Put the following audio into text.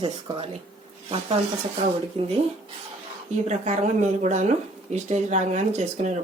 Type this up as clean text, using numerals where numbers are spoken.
చేసుకోవాలి. మొత్తం అంతా చక్కగా ఉడికింది. ఈ ప్రకారంగా మీరు కూడాను ఈ స్టేజ్ రాగానే చేసుకునేటప్పుడు.